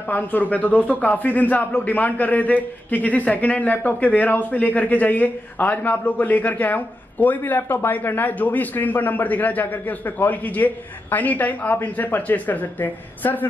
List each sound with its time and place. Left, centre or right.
0.1 s a man's voice: left